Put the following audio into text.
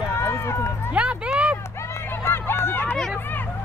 Yeah, I was looking at. Yeah, Viv! You got it!